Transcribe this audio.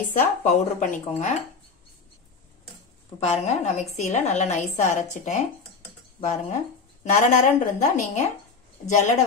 நைஸாக பவுட்ரு பண்ணிக்கோங்க. இப்போ பாருங்க, நான் மிக்சியில் நல்லா நைஸாக அரைச்சிட்டேன். பாருங்க, நர நரன்னு இருந்தால் நீங்கள் ஜல்லடை.